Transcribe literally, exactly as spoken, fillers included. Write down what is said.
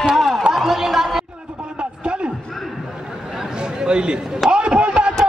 फलंदाज कॅली. पहिली. और फुलटाचा.